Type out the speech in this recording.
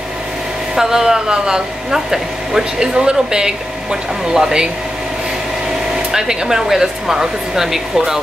Fa la la la la latte, which is a little big, which I'm loving. I think I'm gonna wear this tomorrow because it's gonna be cold out.